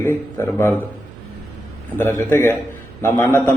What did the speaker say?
ತರಬಾರ್ದು. ಅದರ ಜೊತೆಗೆ ನಮ್ಮ ಅಣ್ಣ ತಮ್ಮ.